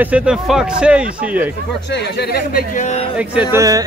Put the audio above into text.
Is dit een vak C, zie ik? Vak C, als jij de weg een beetje... Ik zit